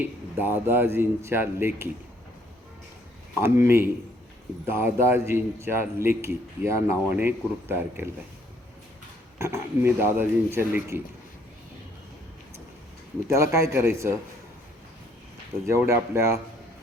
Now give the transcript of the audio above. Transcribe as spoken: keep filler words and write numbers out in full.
दादाजींच्या लेकी, आम्ही दादाजींच्या लेकी या नावाने ग्रुप तयार केलेला आहे. मी दादाजींच्या लेकी. मग त्याला काय करायचं, तर जेवढ्या आपल्या.